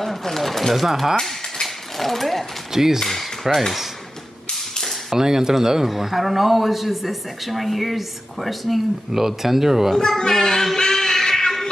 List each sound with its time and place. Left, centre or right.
0.0 s a man's voice: centre
1.6 s a sound: centre
2.7 s speech: centre
3.0 s a man's voice: centre
5.1 s speech: centre
5.9 s a man's voice: centre
9.1 s speech: centre
10.0 s speech: centre
10.8 s a sound: centre